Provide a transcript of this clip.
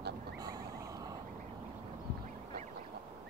(no speech)